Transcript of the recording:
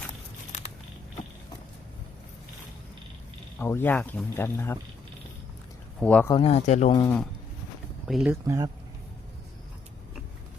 เอายากอยู่เหมือนกันนะครับ หัวเขาน่าจะลง ไปลึกนะครับ